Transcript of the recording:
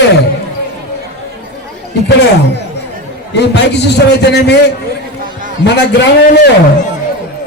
ఇక్కడ ఈ mic system అయితేనేమి మన గ్రామంలో.